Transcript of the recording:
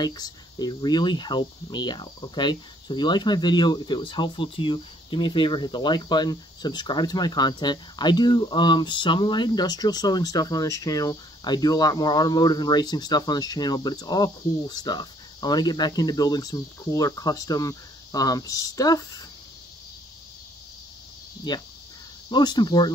Likes, they really help me out, okay? So if you liked my video, if it was helpful to you, do me a favor, hit the like button, subscribe to my content. I do some of my industrial sewing stuff on this channel. I do a lot more automotive and racing stuff on this channel, but it's all cool stuff. I want to get back into building some cooler custom stuff. Yeah. Most importantly,